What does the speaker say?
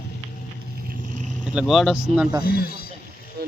ఇట్లా గోడ వస్తుందంట.